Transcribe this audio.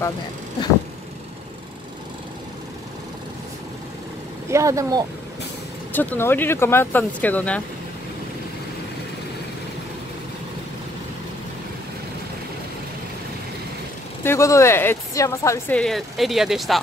らね。いやでもちょっとね降りるか迷ったんですけどね。ということで、土山サービスエリアでした。